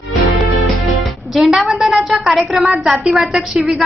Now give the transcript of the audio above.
झेंडावंदनाच्या कार्यक्रमात जातीवाचक शिवीगाळ.